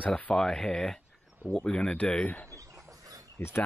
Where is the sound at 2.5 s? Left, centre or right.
Right.